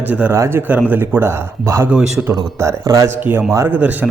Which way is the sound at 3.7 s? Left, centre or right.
Right.